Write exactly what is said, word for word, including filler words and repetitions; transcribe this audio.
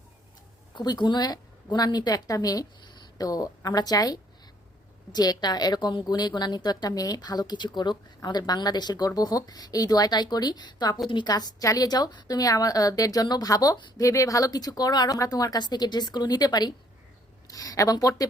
খুবই গুণে গুণান্বিত একটা মেয়ে। তো আমরা চাই যে একটা এরকম গুণে গুণান্বিত একটা মেয়ে ভালো কিছু করুক, আমাদের বাংলাদেশের গর্ব হোক, এই দোয়াটাই করি। তো আপু, তুমি কাজ চালিয়ে যাও, তুমি আমাদের জন্য ভাবো, ভেবে ভালো কিছু করো, আর আমরা তোমার কাছ থেকে ড্রেসগুলো নিতে পারি এবং পড়তে।